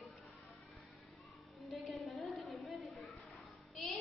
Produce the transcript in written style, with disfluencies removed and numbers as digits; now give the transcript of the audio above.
இன்றைக்கு என் மனதுக்கு நிம்மதி இல்லை. ஏன்?